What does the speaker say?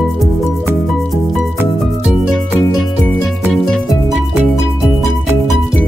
(no speech)